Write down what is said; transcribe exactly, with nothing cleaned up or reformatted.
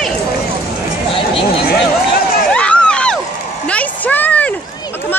Woo! Nice turn! Oh, come on.